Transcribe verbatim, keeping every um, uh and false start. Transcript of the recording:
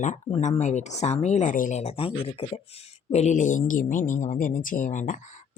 நம்ம வீட்டு சமையல் அறையில் தான் இருக்குது. வெளியில் எங்கேயுமே நீங்கள் வந்து என்ன செய்ய வேண்டாம்.